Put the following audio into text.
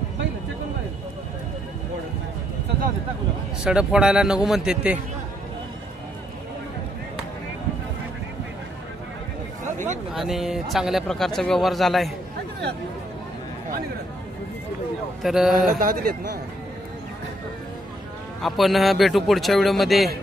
सड फोडायला नको म्हणते ते. आणि चांगल्या प्रकारचा व्यवहार झालाय. तर आपण भेटू पुढच्या व्हिडिओमध्ये.